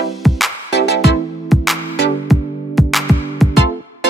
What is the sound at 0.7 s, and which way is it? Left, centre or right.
Music, left.